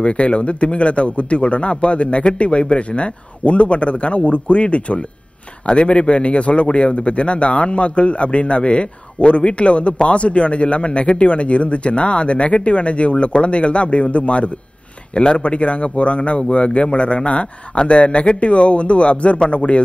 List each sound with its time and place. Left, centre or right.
0.0 s a man's voice: left